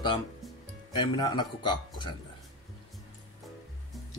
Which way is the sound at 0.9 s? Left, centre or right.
Centre.